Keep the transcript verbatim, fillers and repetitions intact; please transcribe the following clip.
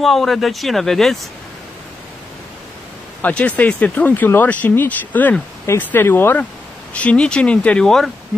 Au rădăcină, vedeți? Acesta este trunchiul lor și nici în exterior și nici în interior.